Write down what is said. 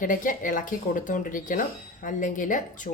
ഇടയ്ക്ക് ഇളക്കി കൊടുത്തുകൊണ്ടിരിക്കണം, അല്ലെങ്കിൽ.